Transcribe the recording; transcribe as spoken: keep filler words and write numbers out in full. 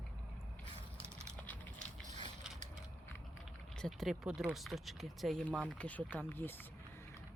Це три подросточки цієї мамки, що там є.